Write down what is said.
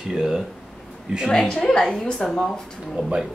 Here, usually actually like use the mouth to or bite.